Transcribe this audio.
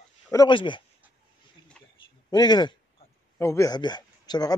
ولا بغيت تبيعها؟ وين قال لك؟ او بيعها بيعها.